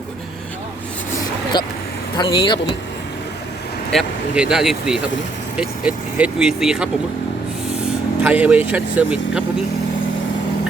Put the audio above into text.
ครับทางนี้ครับผม แอปเทด้าที่4ครับผม HVC ครับผม Thai Aviation Service ครับผม